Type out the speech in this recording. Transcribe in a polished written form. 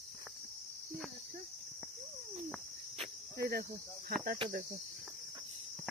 এই দেখো হাতাটা দেখো।